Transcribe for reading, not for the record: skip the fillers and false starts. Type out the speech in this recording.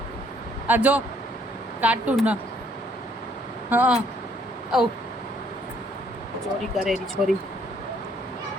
આ જો કાર્ટૂન. હા, ઓ ચોરી કરેલી છોરી.